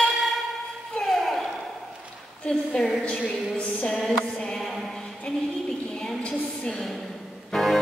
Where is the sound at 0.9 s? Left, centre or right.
Centre.